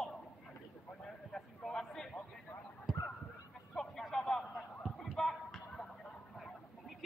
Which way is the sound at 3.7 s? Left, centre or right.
Centre.